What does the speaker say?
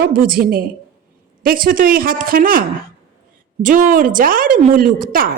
বুঝি নে। দেখছো তো এই হাতখানা, জোর যার মুলুক তার।